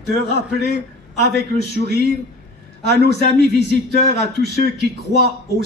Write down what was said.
De rappeler avec le sourire à nos amis visiteurs, à tous ceux qui croient au